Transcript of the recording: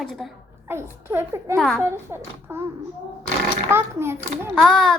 Acıdı. Ay, kirpiklerini Tamam. şöyle şöyle, tamam mı? Bakmıyorsun değil mi? Aa.